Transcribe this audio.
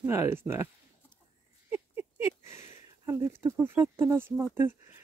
Nu är det snö. Han lyfter på fötterna som att det.